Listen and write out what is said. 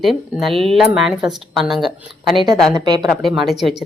நல்லா மேனிஃபெஸ்ட் பண்ணுங்க. பண்ணிவிட்டு அதை அந்த பேப்பர் அப்படியே மடித்து வச்சிருங்க.